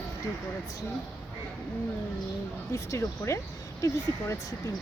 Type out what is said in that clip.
করেছি 20টির উপরে, টিভিসি করেছি।